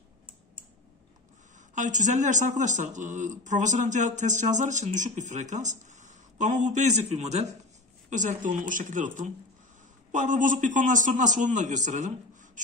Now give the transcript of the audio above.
Ha, 350 Hz arkadaşlar, profesyonel test cihazlar için düşük bir frekans. Ama bu basic bir model. Özellikle onu o şekilde tuttum. Bu arada bozuk bir kondansatör nasıl, onu da gösterelim.